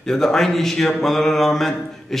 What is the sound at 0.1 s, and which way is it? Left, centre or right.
Speech, centre.